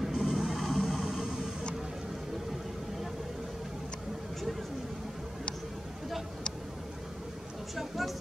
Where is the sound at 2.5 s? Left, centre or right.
Centre.